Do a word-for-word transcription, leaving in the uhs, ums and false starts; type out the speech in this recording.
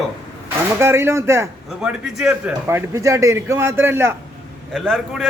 നമുക്കറിയില്ല മുത്തേ. അത് പഠിപ്പിച്ചു തരട്ടെ. പഠിപ്പിച്ചാട്ടെ, എനിക്ക് മാത്രല്ല. എല്ലാവർക്കും കൂടി.